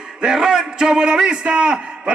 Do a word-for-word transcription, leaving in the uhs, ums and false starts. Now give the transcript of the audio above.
De Rancho Buenavista.